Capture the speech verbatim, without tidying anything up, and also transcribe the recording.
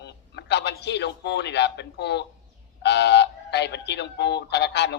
มันก็บัญชีหลวงปู่นี่แหละเป็นผู้ เอ่อใช้บัญชีหลวงปู่ธนาคารหลวง